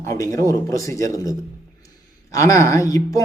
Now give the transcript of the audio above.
அப்படிங்கிற ஒரு ப்ரொசீஜர் இருந்தது. ஆனால் இப்போ